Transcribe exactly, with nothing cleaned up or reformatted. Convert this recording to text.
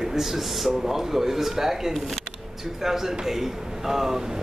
This was so long ago. It was back in two thousand eight. Um,